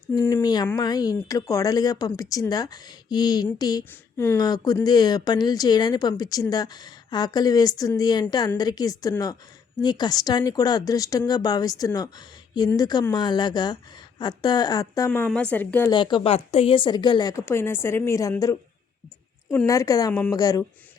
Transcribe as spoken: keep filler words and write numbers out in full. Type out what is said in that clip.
నిన్ను మీ అమ్మ ఇంట్లో కోడలిగా పంపించిందా? ఈ ఇంటి కుంది పనులు చేయడానికి పంపించిందా? ఆకలి వేస్తుంది అంటే అందరికీ ఇస్తున్నావు. నీ కష్టాన్ని కూడా అదృష్టంగా భావిస్తున్నావు. ఎందుకమ్మా అలాగా? అత్త అత్త మామ సరిగ్గా లేక అత్తయ్య సరిగ్గా లేకపోయినా సరే మీరందరూ ఉన్నారు కదా అమ్మమ్మగారు.